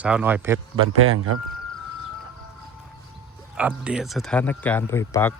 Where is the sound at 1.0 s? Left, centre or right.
Right.